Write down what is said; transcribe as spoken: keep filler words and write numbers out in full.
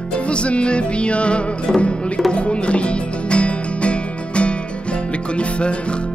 Vous aimez bien les conneries, les conifères.